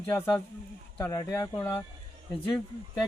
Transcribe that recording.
आसा तलाठी कोण आहा हेंची ते.